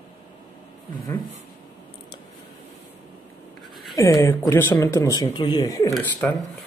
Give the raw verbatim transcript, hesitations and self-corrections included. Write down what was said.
Uh-huh. Eh, curiosamente nos incluye el stand.